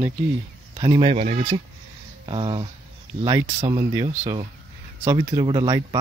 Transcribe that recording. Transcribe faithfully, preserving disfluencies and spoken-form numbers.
कि थानीमाई भनेको चाहिँ लाइट सम्बन्धी हो। सो सबैतिरबाट लाइट।